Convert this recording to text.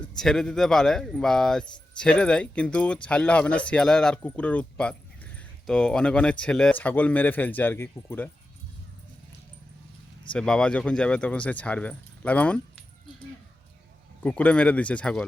ছেড়ে দিতে পারে বা ছেড়ে দেয়, কিন্তু ছাড়লে হবে না, শিয়ালের আর কুকুরের উৎপাত। তো অনেক অনেক ছেলে ছাগল মেরে ফেলছে আর কি কুকুরে। সে বাবা যখন যাবে তখন সে ছাড়বে। লাই মামন, কুকুরে মেরে দিচ্ছে ছাগল।